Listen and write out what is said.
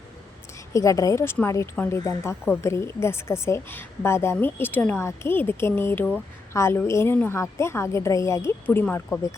ಈಗ dry roast ಮಾಡಿ ಇಟ್ಕೊಂಡಿದ್ದಂಥ ಕೊಬ್ಬರಿ, ಗಸಗಸೆ, ಬಾದಾಮಿ ಇಷ್ಟನ್ನು ಹಾಕಿ ಇದಕ್ಕೆ ನೀರು, ಹಾಲು ಏನನ್ನು ಹಾಕದೆ ಹಾಗೆ ಡ್ರೈ ಆಗಿ ಪುಡಿ ಮಾಡ್ಕೋಬೇಕು.